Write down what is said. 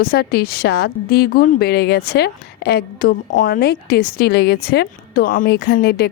দোসাটির স্বাদ দ্বিগুণ বেড়ে গেছে, একদম অনেক টেস্টি লেগেছে। তো আমি এখানে।